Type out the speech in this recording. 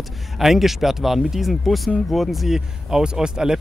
Eingesperrt waren. Mit diesen Bussen wurden sie aus Ost-Aleppo